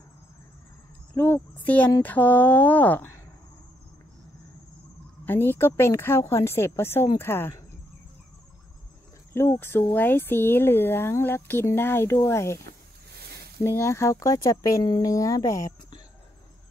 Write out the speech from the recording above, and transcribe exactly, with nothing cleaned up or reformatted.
ลูกเซียนท้อ อันนี้ก็เป็นข้าวคอนเซปต์ผสมค่ะ ลูกสวยสีเหลืองและกินได้ด้วย เนื้อเขาก็จะเป็นเนื้อแบบ